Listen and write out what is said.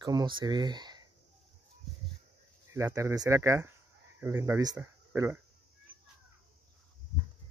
Cómo se ve el atardecer acá, en Lindavista, ¿verdad?